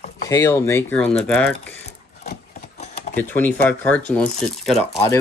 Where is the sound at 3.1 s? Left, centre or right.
Centre.